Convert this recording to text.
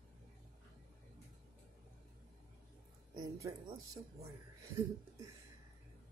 And drink lots of water.